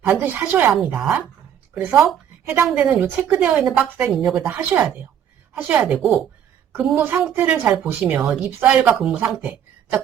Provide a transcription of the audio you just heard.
반드시 하셔야 합니다. 그래서 해당되는 요 체크되어 있는 박스에 입력을 다 하셔야 돼요. 하셔야 되고 근무 상태를 잘 보시면 입사일과 근무 상태. 자,